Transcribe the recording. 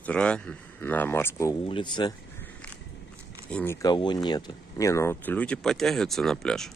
Утра на морской улице и никого нету. Не, ну вот люди подтягиваются на пляж.